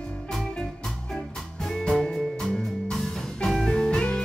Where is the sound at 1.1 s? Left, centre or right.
Centre.